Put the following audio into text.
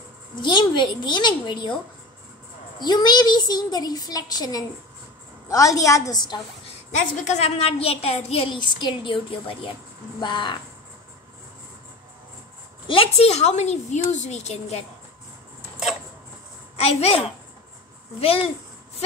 Gaming video, you may be seeing the reflection and all the other stuff. That's because I'm not yet a really skilled YouTuber yet. But let's see how many views we can get. I will.